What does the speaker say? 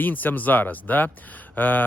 Українцям зараз. Да?